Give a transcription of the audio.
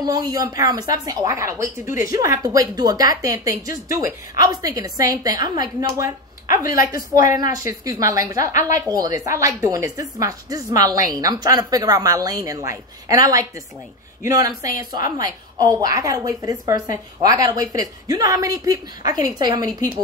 Along in your empowerment. Stop saying, oh, I gotta wait to do this. You don't have to wait to do a goddamn thing. Just do it. I was thinking the same thing. I'm like, you know what? I really like this forehead and eye shit. Excuse my language. I like all of this. I like doing this. This is my lane. I'm trying to figure out my lane in life. And I like this lane. You know what I'm saying? So I'm like, oh, well, I gotta wait for this person, or I gotta wait for this. You know how many people, I can't even tell you how many people.